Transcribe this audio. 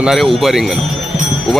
होणार आहे उभं रिंगण. उभं.